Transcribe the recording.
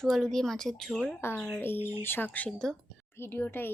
আলু দিয়ে মাছের ঝোল আর এই শাক সিদ্ধ। ভিডিওটা।